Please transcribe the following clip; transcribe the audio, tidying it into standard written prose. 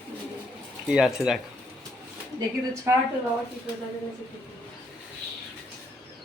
কি আছে দেখো। দেখি তো ছাড়, তোর বাবা কি করে।